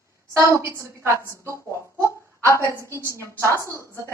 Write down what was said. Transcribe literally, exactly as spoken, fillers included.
Ставимо піцу випікатись в духовку, а перед закінченням часу за